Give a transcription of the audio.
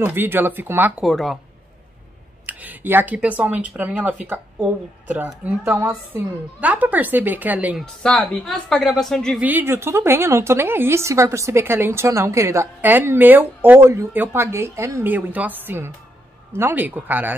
No vídeo ela fica uma cor, ó. E aqui, pessoalmente, pra mim, ela fica outra. Então, assim, dá pra perceber que é lente, sabe? Mas pra gravação de vídeo, tudo bem, eu não tô nem aí se vai perceber que é lente ou não, querida. É meu olho, eu paguei, é meu. Então, assim, não ligo, cara.